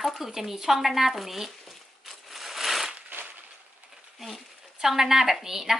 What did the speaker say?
ก็คือจะมีช่องด้านหน้าตรงนี้ นี่ช่องด้านหน้าแบบนี้นะคะ